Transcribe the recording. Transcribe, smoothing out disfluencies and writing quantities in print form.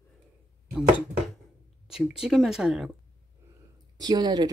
너무 지금 찍으면서 하느라고. 기호나루를.